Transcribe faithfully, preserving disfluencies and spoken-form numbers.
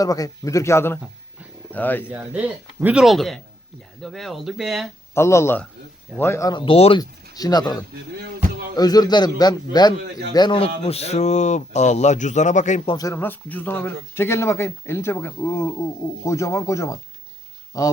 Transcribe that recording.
Bakayım müdür kağıdını. Ay. Geldi. Müdür oldu. Geldi. Geldi be, olduk be. Allah Allah. Vay ana, doğru. Şimdi hatırladım. Özür dilerim. Ben ben ben unutmuşum. Allah, cüzdana bakayım komiserim. Nasıl cüzdana böyle? Çek elini bakayım. Elini çek bakayım. Uu, uu, uu, kocaman kocaman.